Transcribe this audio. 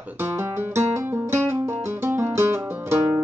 Happens.